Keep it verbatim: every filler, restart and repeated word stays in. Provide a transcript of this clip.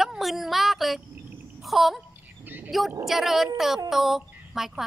แล้วมึนมากเลย ผม หยุดเจริญเติบโต หมายความ